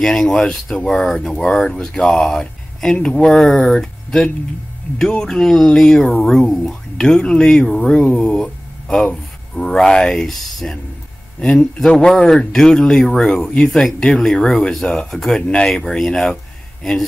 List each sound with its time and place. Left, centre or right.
0.0 s speech: centre